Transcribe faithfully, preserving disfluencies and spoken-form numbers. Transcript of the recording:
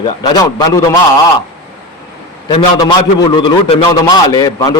ဗျ။ဒါကြောင့်ဘန်ဒိုသမားကဓမြောင်သမားဖြစ်ဖို့လိုသလိုဓမြောင်သမားကလည်းဘန်ဒို။